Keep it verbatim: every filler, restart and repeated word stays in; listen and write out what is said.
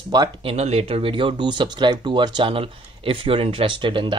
but in a later video. Do subscribe to our channel if you're interested in that.